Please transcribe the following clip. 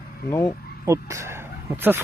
Ну, от, оце.